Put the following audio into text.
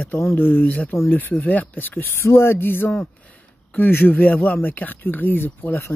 Ils attendent le feu vert parce que soi-disant que je vais avoir ma carte grise pour la fin.